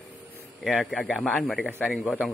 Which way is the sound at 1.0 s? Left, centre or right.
Centre.